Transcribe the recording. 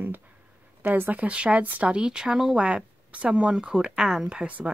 There's like a shared study channel where someone called Anne posts a bunch.